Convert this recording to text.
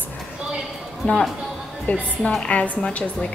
It's not as much as like